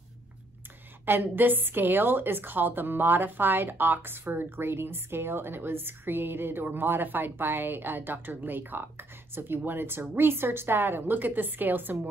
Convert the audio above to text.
And this scale is called the Modified Oxford Grading Scale, and it was created or modified by Dr. Laycock. So if you wanted to research that and look at the scale some more,